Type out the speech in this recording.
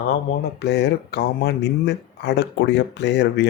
காமான player, காமாக நின்று ஆடக்கூடிய பிளேயர்.